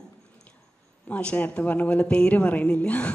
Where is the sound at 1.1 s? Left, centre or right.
Left.